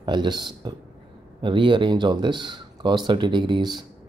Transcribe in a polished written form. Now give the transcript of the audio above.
I'll just rearrange all this. Cos 30 degrees.